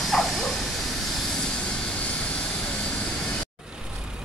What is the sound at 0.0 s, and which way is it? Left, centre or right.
Vehicle, centre.